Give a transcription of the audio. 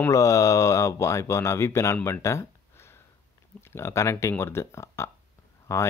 இப்போ நான் VPN on பண்ணிட்டேன். கனெக்டிங் வருது.